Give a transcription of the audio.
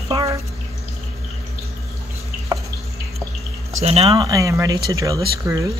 Far. So now I am ready to drill the screws.